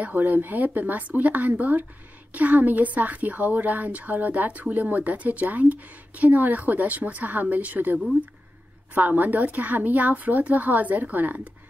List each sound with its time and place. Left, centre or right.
0.0 s a woman's voice: right